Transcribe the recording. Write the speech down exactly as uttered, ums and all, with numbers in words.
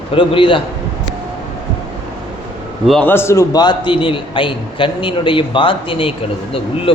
சொல்ல புரியுதா? வகசுலு பாத்தினில் ஐன், கண்ணினுடைய பாத்தினை கழுவு, இந்த உள்ள.